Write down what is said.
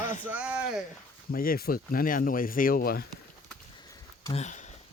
ไม่ใช่ฝึกนะเนี่ยหน่วยซิลอะ